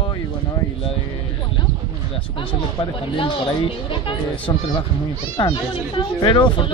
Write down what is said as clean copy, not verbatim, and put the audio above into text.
Y bueno, y la de la suspensión de Juárez también por ahí, son tres bajas muy importantes. Pero